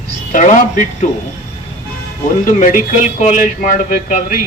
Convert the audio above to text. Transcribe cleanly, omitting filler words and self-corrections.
ಸ್ಥಳ ಬಿಟ್ಟು ಒಂದು ಮೆಡಿಕಲ್ ಕಾಲೇಜ್ ಮಾಡಬೇಕಾದ್ರೆ.